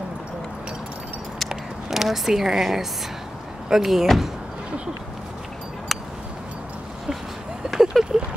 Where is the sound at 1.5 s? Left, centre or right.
Centre.